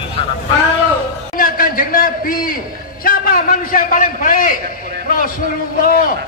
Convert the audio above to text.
Kalau Kanjeng Nabi, siapa manusia yang paling baik? Rasulullah.